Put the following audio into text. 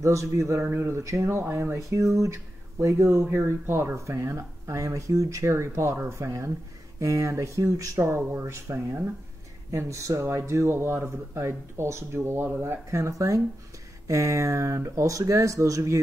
Those of you that are new to the channel, I am a huge LEGO Harry Potter fan. I am a huge Harry Potter fan and a huge Star Wars fan. And so I also do a lot of that kind of thing. And also, guys, those of you